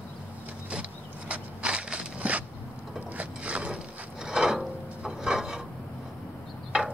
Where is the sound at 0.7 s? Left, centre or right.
Right.